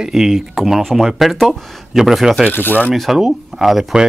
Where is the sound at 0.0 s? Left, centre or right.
Centre.